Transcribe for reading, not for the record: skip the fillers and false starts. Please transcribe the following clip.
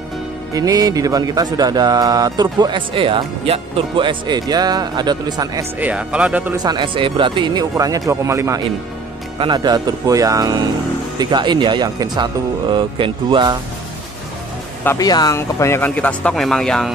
Ini di depan kita sudah ada turbo SE ya. Ya, turbo SE, dia ada tulisan SE ya. Kalau ada tulisan SE berarti ini ukurannya 2,5 in. Kan ada turbo yang 3 in ya, yang gen 1, gen 2. Tapi yang kebanyakan kita stok memang yang